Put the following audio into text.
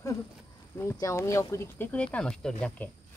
みーちゃんお見送り来てくれたの、一人だけ。